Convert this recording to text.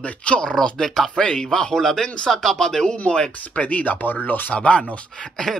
De chorros de café y bajo la densa capa de humo expedida por los habanos.